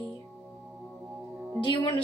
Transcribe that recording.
Do you want to